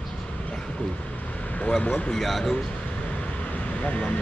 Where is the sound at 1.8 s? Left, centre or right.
Left.